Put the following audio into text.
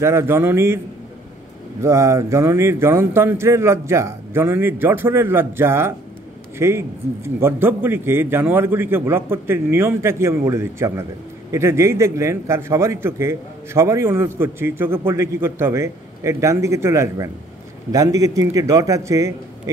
যারা জননীর জননতন্ত্রের লজ্জা, জননীর জঠরের লজ্জা, সেই গর্দভগুলিকে, জানোয়ারগুলিকে ব্লক করতে নিয়মটা কি আমি বলে দিচ্ছি আপনাদের। এটা যেই দেখলেন, কার সবারই চোখে, সবারই অনুরোধ করছি, চোখে পড়লে কী করতে হবে, এর ডান দিকে চলে আসবেন। ডান দিকে তিনটে ডট আছে।